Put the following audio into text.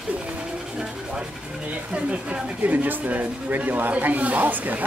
Even just the regular hanging basket.